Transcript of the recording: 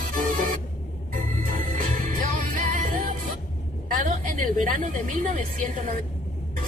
En el verano de 1990.